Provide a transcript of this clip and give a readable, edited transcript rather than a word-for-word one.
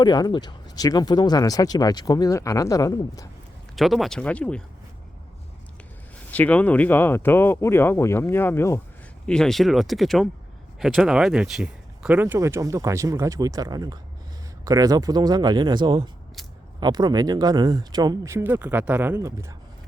하는 거죠. 지금 부동산을 살지 말지 고민을 안 한다라는 겁니다. 저도 마찬가지고요. 지금은 우리가 더 우려하고 염려하며 이 현실을 어떻게 좀 헤쳐나가야 될지 그런 쪽에 좀 더 관심을 가지고 있다라는 것. 그래서 부동산 관련해서 앞으로 몇 년간은 좀 힘들 것 같다라는 겁니다.